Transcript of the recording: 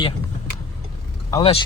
Але ж.